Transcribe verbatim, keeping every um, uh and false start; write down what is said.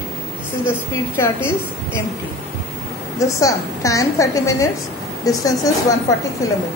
So the speed chart is empty. The sum, time thirty minutes, distance is one forty kilometers.